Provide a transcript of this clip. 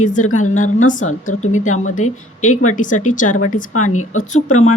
जर घालणार नसाल तर तुम्ही त्यामध्ये 1 वाटीसाठी 4 वाटीच पाणी अचूक प्रमाण.